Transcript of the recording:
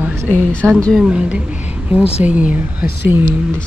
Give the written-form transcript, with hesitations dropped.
30名で4000円、8000円です。